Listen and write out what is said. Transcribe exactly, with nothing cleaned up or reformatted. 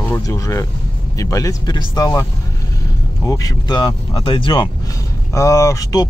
Вроде уже и болеть перестала. В общем-то, отойдем. А, что